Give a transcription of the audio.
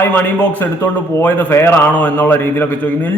മണി box എടുത്തോണ്ട് പോയത് fair ആണോ എന്നുള്ള രീതിയിലൊക്കെ ചോദിക്കുന്നു.